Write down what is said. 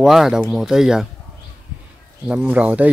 Quá đầu mùa tới giờ, năm rồi tới.